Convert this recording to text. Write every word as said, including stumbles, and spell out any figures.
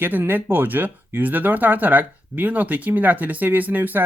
Şirketin net borcu yüzde dört artarak bir nokta iki milyar T L seviyesine yükseldi.